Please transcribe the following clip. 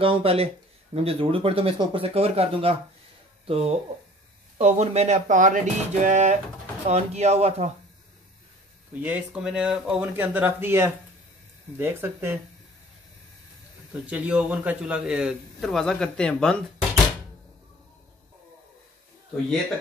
हूँ पहले, मुझे ज़रूरत पड़े तो मैं इसको ऊपर से कवर कर दूंगा। तो ओवन मैंने ऑलरेडी जो है ऑन किया हुआ था, तो ये इसको मैंने ओवन के अंदर रख दिया है, देख सकते हैं। तो चलिए ओवन का चूल्हा दरवाज़ा करते हैं बंद। तो ये।